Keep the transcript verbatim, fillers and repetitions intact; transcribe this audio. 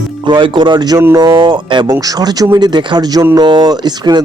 ক্রয় করার জন্য এবং সরজমিনে দেখার জন্য স্ক্রিনে।